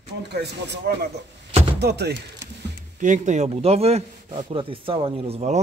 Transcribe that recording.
Pompka jest mocowana do tej pięknej obudowy. Ta akurat jest cała nierozwalona.